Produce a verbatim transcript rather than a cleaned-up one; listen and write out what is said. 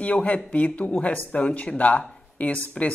E eu repito o restante da expressão.